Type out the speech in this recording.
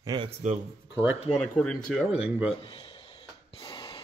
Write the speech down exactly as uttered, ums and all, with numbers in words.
Yeah, it's the correct one according to everything, but.